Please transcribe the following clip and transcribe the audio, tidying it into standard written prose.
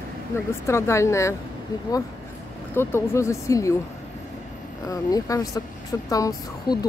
Многострадальное. Его кто-то уже заселил. Мне кажется, что-то там с художником.